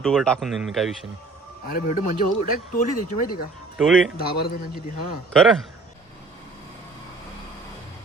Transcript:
युट्यूबवर टाकून देईन मी, काय विषय नाही. अरे भेटू म्हणजे हो, डायरेक्ट टोली द्यायची माहिती का? टोळी? 10-12 जणांची ती हा. खरं.